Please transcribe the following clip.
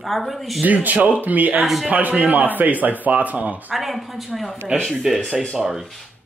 I really should. You choked me and you punched me in my face like 5 times. I didn't punch you in your face. Yes, you did. Say sorry.